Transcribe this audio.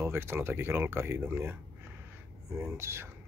Co na takich rolkach idą, nie? Więc.